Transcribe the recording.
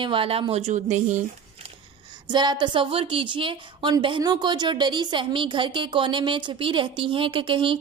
वाला मौजूद नहीं। ज़रा तसव्वुर कीजिए उन बहनों को जो डरी सहमी घर के कोने में छिपी रहती हैं कि कहीं।